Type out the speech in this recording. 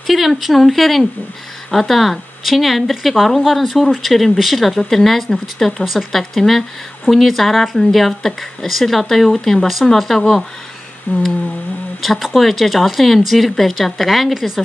Тэр юм чинь үнэхээр одоо чиний амьдралыг орвонгоор нь сүйрүүлчихээр юм биш л болов тэр найз нөхөддөө тусалдаг, тийм ээ. Хүний зарааланд явдаг. Эсвэл одоо юу гэдгийг болсон болоогүй чадахгүй ээжэж олон юм зэрэг барьж авдаг. Англи хэл.